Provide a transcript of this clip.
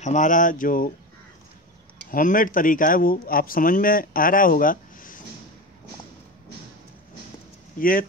हमारा जो होममेड तरीका है वो आप समझ में आ रहा होगा। ये।